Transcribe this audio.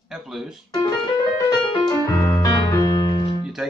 F blues. You take